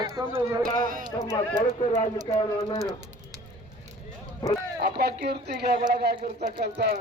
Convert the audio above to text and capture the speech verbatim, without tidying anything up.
ಮತ್ತೊಂದು ಸಲ ತಮ್ಮ ಕೊಳಕು ರಾಜಕಾರಣವನ್ನು ಅಪಕೀರ್ತಿಗೆ ಒಳಗಾಗಿರ್ತಕ್ಕಂಥ.